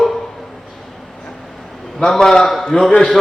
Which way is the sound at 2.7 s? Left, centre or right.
Left.